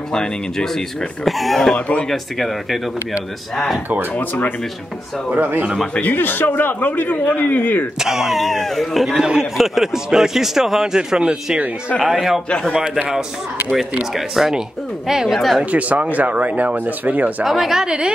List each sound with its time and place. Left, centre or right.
0.1 s speech: centre
1.2 s speech: centre
4.2 s a man's voice: left
5.3 s speech: right
5.9 s a man's voice: left
8.0 s speech: centre
8.5 s speech: centre
9.2 s speech: centre
12.4 s speech: centre
12.7 s speech: centre
14.1 s speech: centre
15.6 s speech: right
17.5 s speech: centre